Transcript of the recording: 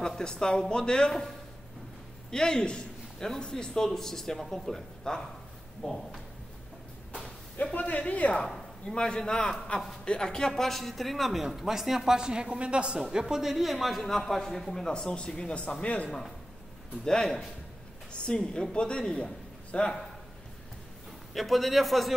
Para testar o modelo. E é isso. Eu não fiz todo o sistema completo, tá? Bom, eu poderia imaginar aqui a parte de treinamento, mas tem a parte de recomendação. Eu poderia imaginar a parte de recomendação seguindo essa mesma ideia? Sim, eu poderia, certo? Eu poderia fazer